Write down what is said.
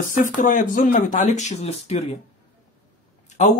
Ceftriaxone ما بتعالجش الليستيريا. أو.